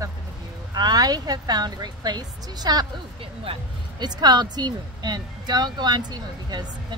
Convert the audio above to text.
Something with you. I have found a great place to shop. Ooh, getting wet. It's called Temu, and don't go on Temu because the